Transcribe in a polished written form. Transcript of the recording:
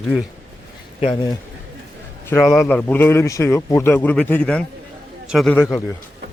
Bir yani kiralarlar. Burada öyle bir şey yok. Burada gurbete giden çadırda kalıyor.